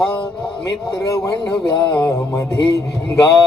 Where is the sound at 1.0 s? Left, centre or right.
Left.